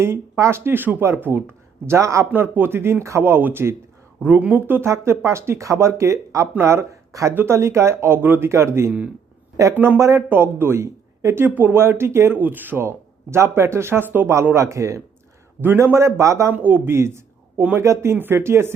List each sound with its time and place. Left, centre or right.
0.0 s speech: right
2.0 s speech: right
2.3 s speech: right
4.2 s speech: right
4.6 s speech: right
9.7 s speech: right
10.0 s speech: right
10.2 s speech: right
11.4 s speech: right
13.3 s speech: right
14.5 s speech: right
15.6 s speech: right
16.5 s speech: right